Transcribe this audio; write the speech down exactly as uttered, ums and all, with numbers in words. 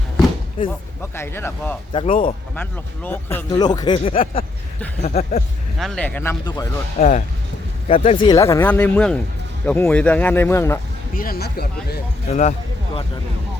บ่บ่ไกลได้อล่ะพ่อ จากโล ประมาณโลโลครึ่ง โลครึ่ง งานแหลกก็นำตัวข่อยรถ เออก็จังซี่แหล้วคันงานในเมืองก็ฮู้อยู่แต่งานในเมืองเนาะ ปีนั้นมาจอดพุ่นเลย เห็นบ่ จอดนั่น